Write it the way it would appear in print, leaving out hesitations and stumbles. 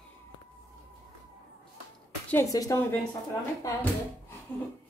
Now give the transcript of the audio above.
Gente, vocês estão me vendo só pela metade, né?